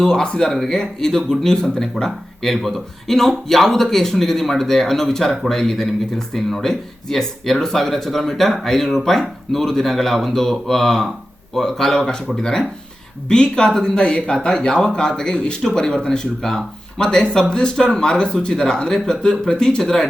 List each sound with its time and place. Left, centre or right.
0.0 s speech: centre